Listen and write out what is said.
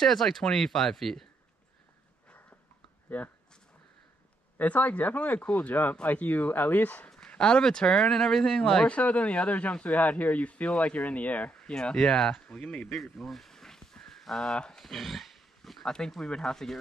Yeah, it's like 25 feet. Yeah. It's like definitely a cool jump. Like you at least out of a turn and everything, like more so than the other jumps we had here, you feel like you're in the air, you know? Yeah. We can make it bigger if you want. I think we would have to get